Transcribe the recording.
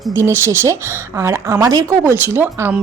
দিনের শেষে। আর আমাদেরকেও বলছিল।